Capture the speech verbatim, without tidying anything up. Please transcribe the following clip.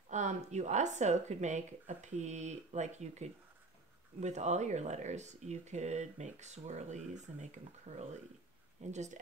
Um, you also could make a P, like you could, with all your letters, you could make swirlies and make them curly and just